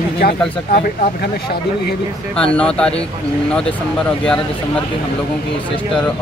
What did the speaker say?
नहीं निकल सकते। आप घर में शादी भी है भी? हाँ, 9 तारीख, 9 दिसंबर और 11 दिसंबर की हम लोगों की सिस्टर।